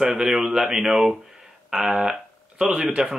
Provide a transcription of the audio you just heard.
Video, let me know. I thought it was a bit different.